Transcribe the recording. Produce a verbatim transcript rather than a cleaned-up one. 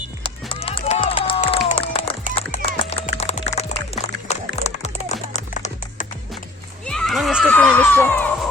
No niestety nie wyszło.